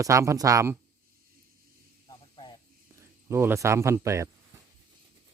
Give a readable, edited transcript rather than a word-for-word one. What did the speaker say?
3,300 3,800 โลละ3,800